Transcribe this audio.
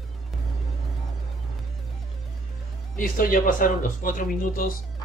Listo, ya pasaron los 4 minutos.